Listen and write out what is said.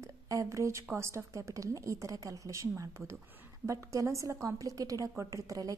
Average cost of ಕ್ಯಾಪಿಟಲ್ನ ಈ ಥರ calculation ಮಾಡ್ಬೋದು. ಬಟ್ ಕೆಲವೊಂದು ಸಲ ಕಾಂಪ್ಲಿಕೇಟೆಡಾಗಿ ಕೊಟ್ಟಿರ್ತಾರೆ, ಲೈಕ್.